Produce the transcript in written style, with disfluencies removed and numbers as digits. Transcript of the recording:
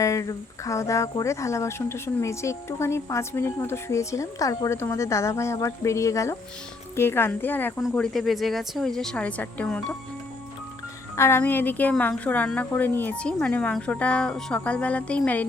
খাওয়া দাওয়া করে থালা বাসন টাসন মেজে একটুখানি 5 মিনিট মতো শুয়েছিলাম। তারপরে তোমাদের দাদাভাই আবার বেরিয়ে গেল কেক আনতে। আর এখন ঘড়িতে বেজে গেছে ওই যে 4:30 মতো। আর আমি এদিকে মাংস রান্না করে নিয়েছি, মানে মাংসটা সকালবেলাতেই।